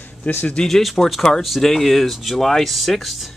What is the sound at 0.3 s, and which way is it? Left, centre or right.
Speech, left.